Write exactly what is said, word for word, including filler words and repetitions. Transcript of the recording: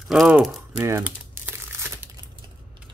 Oh, man.